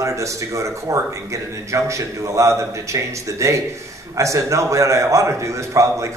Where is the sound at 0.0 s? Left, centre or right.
Right.